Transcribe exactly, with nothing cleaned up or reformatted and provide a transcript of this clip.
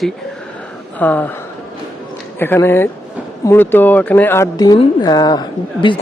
এখানে মূলত এখানে আট দিন বিশ।